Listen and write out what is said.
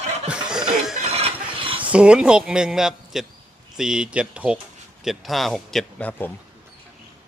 061นะครับ74767567นะครับผม